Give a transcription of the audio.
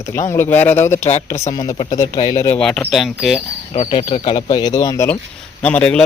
எடுத்துக்கலாம். உங்களுக்கு வேறு ஏதாவது டிராக்டர் சம்மந்தப்பட்டது, ட்ரைலரு, வாட்டர் டேங்க்கு, ரொட்டேட்டர், கலப்பை எதுவாக இருந்தாலும் நம்ம ரெகுலர்.